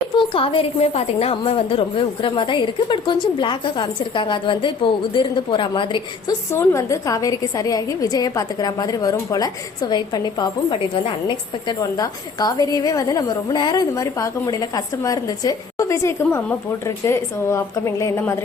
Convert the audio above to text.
இப்போ காவேரிக்குமே பார்த்தீங்கன்னா அம்மா வந்து ரொம்ப உக்கிரமாக தான் இருக்கு. பட் கொஞ்சம் பிளாக்காக காமிச்சிருக்காங்க. அது வந்து இப்போ உதிர்ந்து போற மாதிரி. ஸோ சூன் வந்து காவேரிக்கு சரியாகி விஜயை பார்த்துக்கிற மாதிரி வரும் போல. ஸோ வெயிட் பண்ணி பார்ப்போம். பட் இது வந்து அன்எக்ஸ்பெக்டட் ஒன் தான். காவேரியவே வந்து நம்ம ரொம்ப நேரம் இது மாதிரி பார்க்க முடியல, கஷ்டமா இருந்துச்சு. இப்போ விஜய்க்கும் அம்மா போட்டிருக்கு. ஸோ அப்கமிங்ல என்ன மாதிரி